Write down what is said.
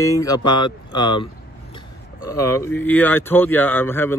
About yeah, I told you I'm having